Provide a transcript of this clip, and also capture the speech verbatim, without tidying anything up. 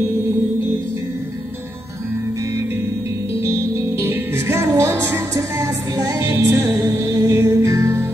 He's got one trick to last a lifetime.